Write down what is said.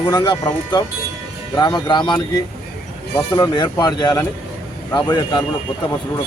అనుగుణంగా ప్రభుత్వం గ్రామ గ్రామానికి బస్సులను ఏర్పాటు చేయాలని, రాబోయే కాలంలో కొత్త బస్సులు కూడా.